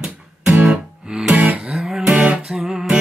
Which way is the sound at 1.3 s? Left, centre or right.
Right.